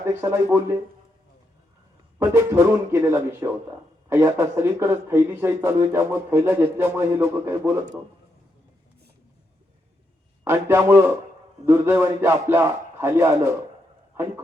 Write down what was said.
अध्यक्षालाही बोलले, पण ते ठरवून केलेला विषय होता. आणि आता सगळीकडे थैलीशाही चालू आहे, त्यामुळे थैला घेतल्यामुळे हे लोक काही बोलत नव्हते आणि त्यामुळं दुर्दैवाने ते आपल्या खाली आलं आणि.